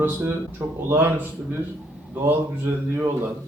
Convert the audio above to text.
Burası çok olağanüstü bir doğal güzelliği olan,